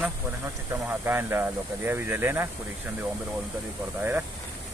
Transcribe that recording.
Buenas noches, estamos acá en la localidad de Villa Elena, jurisdicción de Bomberos Voluntarios de Cortaderas.